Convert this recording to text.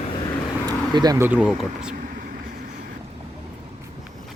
Підемо до другого корпусу.